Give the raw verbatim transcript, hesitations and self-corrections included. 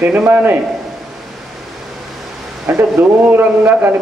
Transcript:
సినిమానే అంటే దూరంగా కనిపి.